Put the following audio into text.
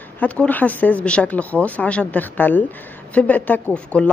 هتكون حساس بشكل خاص عشان تختل في بيئتك وفي كل.